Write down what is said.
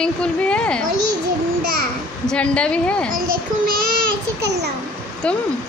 Swimming pool भी है। और ये झंडा। झंडा भी है। और देखो, मैं ऐसे कर रहा हूँ। तुम।